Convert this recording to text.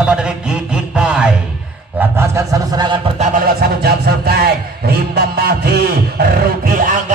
Dari Didin Pai. Lepaskan satu serangan pertama lewat satu jam sertek. Rimbang Mahdi, Ruby Angga.